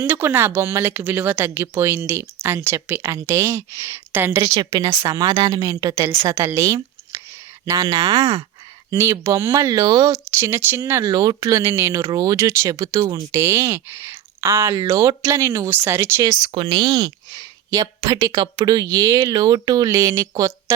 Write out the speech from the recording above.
ఎందుకు నా బొమ్మలకి విలువ తగ్గిపోయింది అని చెప్పి అంటే తండ్రి చెప్పిన సమాధానం ఏంటో తెలుసా తల్లి? నాన్నా, నీ బొమ్మల్లో చిన్న చిన్న లోట్లని నేను రోజు చెబుతూ ఉంటే ఆ లోట్లని నువ్వు సరిచేసుకుని ఎప్పటికప్పుడు ఏ లోటు లేని కొత్త